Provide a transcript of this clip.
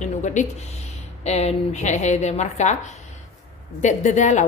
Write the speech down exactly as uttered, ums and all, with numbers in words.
Uga dhig. Maxay ahayde, marka dadaala.